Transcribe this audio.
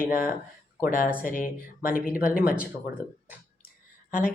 కూడా సరే మన విలువల్ని మర్చిపోకూడదు. అలాగే.